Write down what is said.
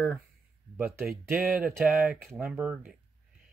But they did attack Lemberg.